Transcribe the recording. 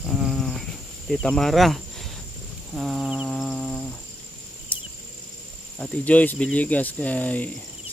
Tita Mara, Ate Joyce Villegas, kay.